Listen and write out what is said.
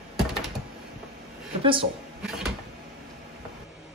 The pistol.